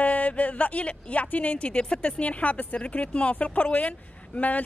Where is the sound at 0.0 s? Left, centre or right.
Left.